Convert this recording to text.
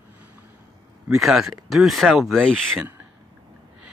Because through salvation,